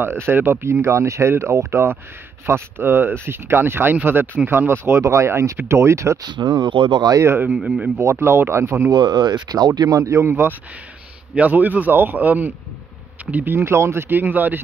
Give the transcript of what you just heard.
Selber Bienen gar nicht hält, auch da fast sich gar nicht reinversetzen kann, was Räuberei eigentlich bedeutet. Ne? Räuberei im Wortlaut einfach nur, es klaut jemand irgendwas. Ja, so ist es auch. Die Bienen klauen sich gegenseitig.